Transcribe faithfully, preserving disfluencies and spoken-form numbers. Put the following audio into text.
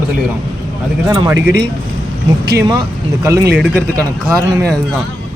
சொல்லிடுறோம். அதுக்கு தான் நம்ம அடிக்கடி முக்கியமாக இந்த கல்லுங்களை எடுக்கிறதுக்கான காரணமே அதுதான்.